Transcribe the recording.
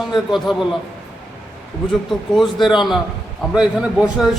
সঙ্গে কথা বলা, উপযুক্ত কোচদের আনা। আমরা এখানে বসে।